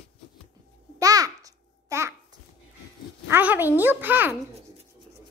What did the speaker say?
That. I have a new pen.